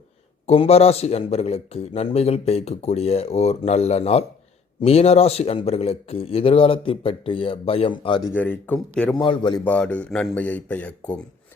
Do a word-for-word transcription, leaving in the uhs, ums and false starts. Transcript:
கும்பராசி அன்பர்களுக்கு நன்மைகள் பயக்கக்கூடிய ஓர் நல்ல நாள். மீனராசி அன்பர்களுக்கு எதிர்காலத்தை பற்றிய பயம் அதிகரிக்கும். பெருமாள் வழிபாடு நன்மையை பயக்கும்.